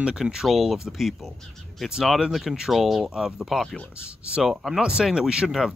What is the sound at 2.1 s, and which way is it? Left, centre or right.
Speech, centre.